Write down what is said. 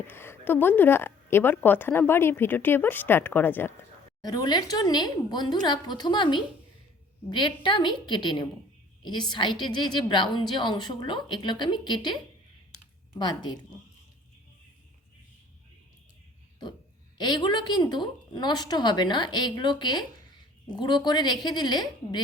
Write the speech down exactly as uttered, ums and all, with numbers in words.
তো বন্ধুরা, এবার কথা না বাড়িয়ে ভিডিওটি এবার স্টার্ট করা যাক। রোলের জন্যে বন্ধুরা প্রথম আমি ব্রেডটা আমি কেটে নেব। এই যে সাইডে যে যে ব্রাউন যে অংশগুলো, এগুলোকে আমি কেটে বাদ দিয়ে দেবো। তো এইগুলো কিন্তু নষ্ট হবে না, এইগুলোকে গুঁড়ো করে রেখে দিলে।